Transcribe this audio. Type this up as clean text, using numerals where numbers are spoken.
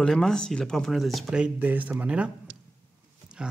Problemas y le pueden poner de display de esta manera.